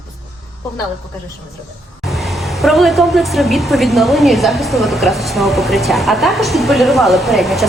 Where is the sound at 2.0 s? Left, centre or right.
Centre.